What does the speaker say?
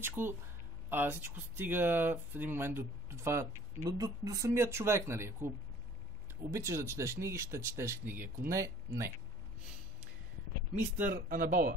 Всичко стига в един момент до това, до самия човек, нали? Ако обичаш да четеш книги, ще четеш книги. Ако не, не. Мистър Анабола.